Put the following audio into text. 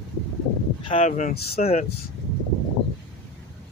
Having sex.